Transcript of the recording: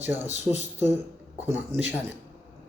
सुस्त खुणा, निशाण्या.